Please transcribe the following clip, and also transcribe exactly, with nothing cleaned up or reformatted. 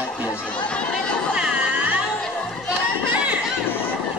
เดียวใช่ไหม เป็นสาวเบอร์ห้า